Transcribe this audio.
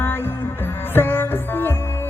แสงสี